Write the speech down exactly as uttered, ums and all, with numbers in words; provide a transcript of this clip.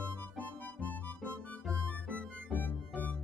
(no speech)